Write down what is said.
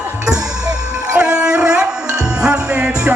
โอรสพเนจ